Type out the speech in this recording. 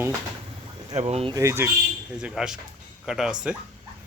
এবং এই যে ঘাস কাটা আছে।